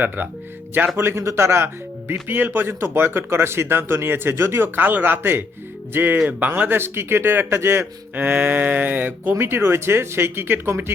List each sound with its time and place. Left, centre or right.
0.2 s speech: right
0.9 s speech: right
8.1 s speech: right